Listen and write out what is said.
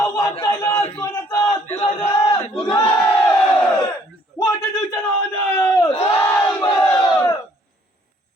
वाटायला सोन्याचा तुरा वाटे देवच्या नावानं.